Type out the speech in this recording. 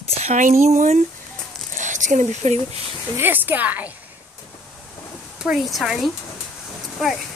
Tiny one. It's gonna be pretty. This guy. Pretty tiny. Alright.